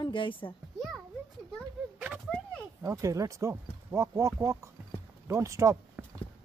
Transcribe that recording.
Guys. Yeah, we should go furnace. Okay, let's go. Walk, walk, walk. Don't stop.